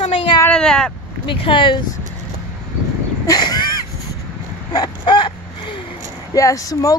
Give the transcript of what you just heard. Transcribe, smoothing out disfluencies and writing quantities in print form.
Coming out of that because yeah, smoke.